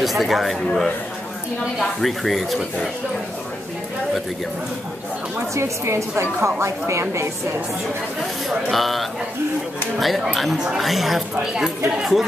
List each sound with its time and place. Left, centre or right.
0.0 s a woman's voice: centre
1.8 s a woman's voice: centre
5.5 s a woman's voice: right
8.5 s a woman's voice: centre